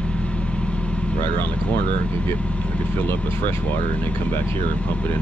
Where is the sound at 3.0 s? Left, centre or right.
Left.